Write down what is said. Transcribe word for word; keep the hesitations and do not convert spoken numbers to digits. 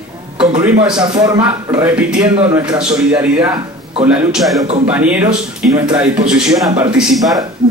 Concluimos de esa forma repitiendo nuestra solidaridad con la lucha de los compañeros y nuestra disposición a participar.